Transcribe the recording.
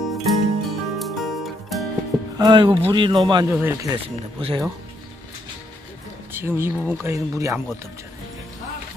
아이고, 물이 너무 안 좋아서 이렇게 됐습니다. 보세요. 지금 이 부분까지는 물이 아무것도 없잖아요.